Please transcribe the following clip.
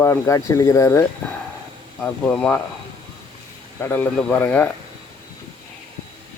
காட்சியளிக்கிறாரு அற்புதமாக. கடல்லேருந்து பாருங்கள்.